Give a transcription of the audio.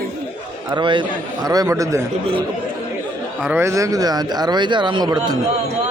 60 60 పడుద్ది. 65, 60 అయితే ఆరాంగా పడుతుంది.